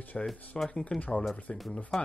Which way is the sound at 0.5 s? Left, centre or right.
Left.